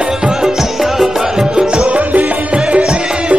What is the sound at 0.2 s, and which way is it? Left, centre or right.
Music, centre.